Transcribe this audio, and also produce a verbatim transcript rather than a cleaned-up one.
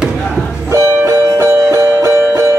(no speech)